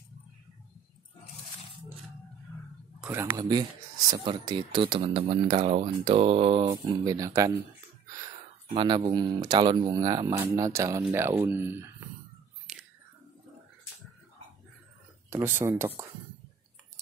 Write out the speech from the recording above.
Kurang lebih seperti itu teman-teman kalau untuk membedakan mana calon bunga, mana calon daun. Terus untuk